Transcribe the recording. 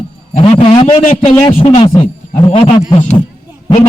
এরা এমন একটা অ্যাকশন আছে আর অবাক দৃশ্য।